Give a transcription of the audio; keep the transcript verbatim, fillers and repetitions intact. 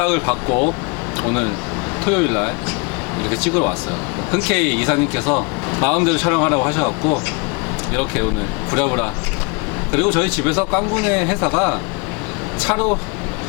연락을 받고 오늘 토요일 날 이렇게 찍으러 왔어요. 흔쾌히 이사님께서 마음대로 촬영하라고 하셔갖고 이렇게 오늘 부랴부랴. 그리고 저희 집에서 깡군의 회사가 차로.